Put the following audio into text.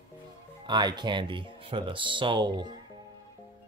Eye candy for the soul.